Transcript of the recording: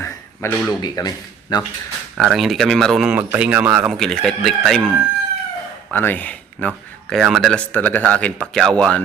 Malulugi kami, no? Arang hindi kami marunong magpahinga, mga kamukil, eh. Kahit break time, ano eh, no? Kaya madalas talaga sa akin pakyawan.